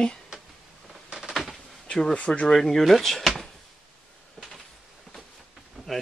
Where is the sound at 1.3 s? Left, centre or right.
Centre.